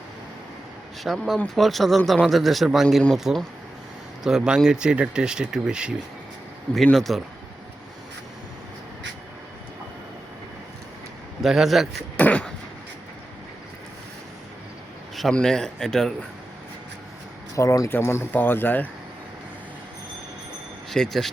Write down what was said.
সাম্মাম ফল সাধারণত আমাদের দেশের বাঙ্গির মতো, তবে বাঙ্গির চেয়ে এটার টেস্ট একটু বেশি ভিন্নতর। দেখা যাক সামনে এটার ফলন কেমন পাওয়া যায়, সেই চেষ্টা।